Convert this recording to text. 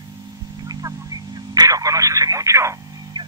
¿Usted los conoce hace mucho?